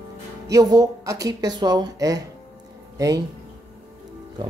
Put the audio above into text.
E eu vou aqui, pessoal, em...